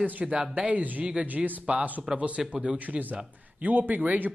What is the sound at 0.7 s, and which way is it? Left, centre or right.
Speech, right.